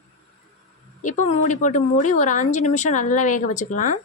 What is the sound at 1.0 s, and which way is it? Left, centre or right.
Speech, left.